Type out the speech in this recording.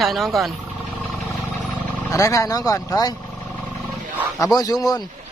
ทายน้องก่อน ทักทายน้องก่อน ถอย บนสูงบน